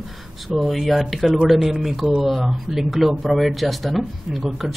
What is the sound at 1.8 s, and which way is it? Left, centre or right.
A man's voice, centre.